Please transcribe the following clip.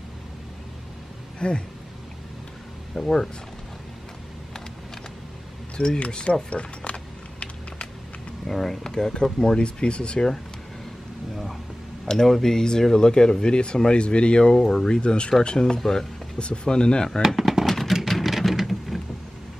Hey, that works. Do your suffer. All right, we got a couple more of these pieces here. I know it'd be easier to look at a video, somebody's video, or read the instructions, but what's the fun in that, right?